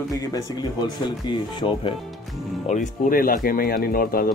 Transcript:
ये basically wholesale की shop है और इस पूरे इलाके में यानी नॉर्थ।